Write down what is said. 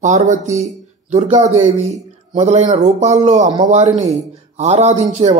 పార్వతి, దుర్గాదేవి మొదలైన రూపాల్లో అమ్మవారిని ఆరాధించే.